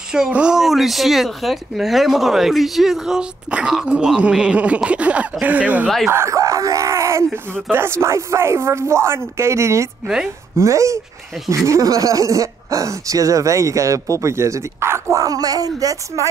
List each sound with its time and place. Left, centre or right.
0.1 s speech: centre
6.0 s groan: right
7.7 s speech: right